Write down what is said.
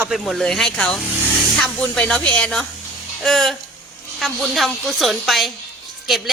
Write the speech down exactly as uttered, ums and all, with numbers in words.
เอาไปหมดเลยให้เขา ทำบุญไปเนาะพี่แอนเนาะเออ ทำบุญทำกุศลไป เก็บ